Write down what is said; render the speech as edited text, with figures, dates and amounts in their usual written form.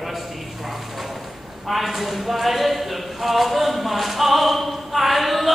Rusty Trunkel. I'm delighted to call them my own. I